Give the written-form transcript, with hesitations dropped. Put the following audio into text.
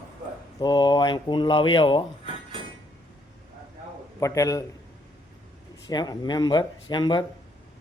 તો અહીં કુંડલા આવી આવો, પટેલ મેમ્બર ચેમ્બર.